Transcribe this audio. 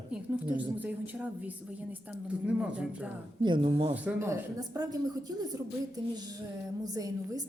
Ні, ну хто ж з музею Гончара в воєнний стан вони Тут нема Гончара. Да. Ні, ну Все наше. Насправді ми хотіли зробити міжмузейну виставку.